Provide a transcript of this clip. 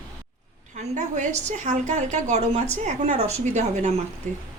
ঠান্ডা হয়ে এসছে, হালকা হালকা গরম আছে, এখন আর অসুবিধা হবে না মাখতে।